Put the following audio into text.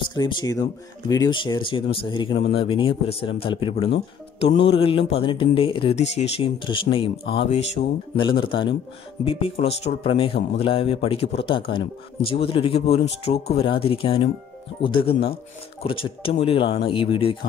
Subscribe ചെയ്തും video share ചെയ്തും സഹകരിക്കണമെന്ന് വിനയ പുരസ്സരം താല്പര്യപ്പെടുന്നു. 90കളിലും 18-ൻ്റെ രതിശേഷിയും തൃഷ്ണയും ആവേശവും നിലനിർത്താനും BP, cholesterol, പ്രമേഹം മുതലായവയെ പടിക്ക് പുറത്താക്കാനും ജീവിതത്തിൽ ഒരിക്കൽ പോലും സ്ട്രോക്ക് വരാതിരിക്കാനും ഉതകുന്ന കുറച്ചൊറ്റമൂലികളാണ് ഈ വീഡിയോ.